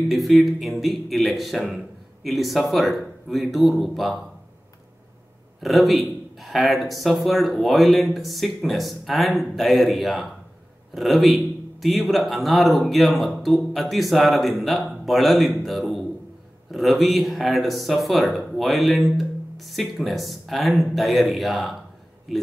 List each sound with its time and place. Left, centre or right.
0.1 s speech: centre
5.6 s speech: centre